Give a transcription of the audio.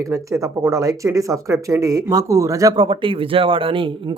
మీకు నచ్చితే తప్పకుండా లైక్ చేయండి, సబ్స్క్రైబ్ చేయండి. మాకు రజా ప్రాపర్టీ విజయవాడ అని.